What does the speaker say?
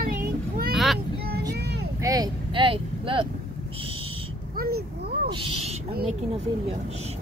Hey, hey, look. Shh. Shh. I'm making a video. Shh.